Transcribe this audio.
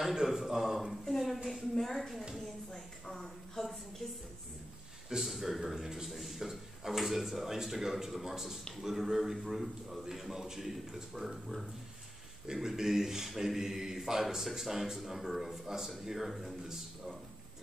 Kind of. And in American, it means like hugs and kisses. This is very, very interesting because I used to go to the Marxist Literary Group, the MLG in Pittsburgh, where it would be maybe 5 or 6 times the number of us in here in this.